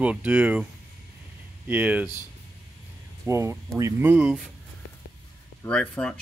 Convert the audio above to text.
We'll do is we'll remove the right front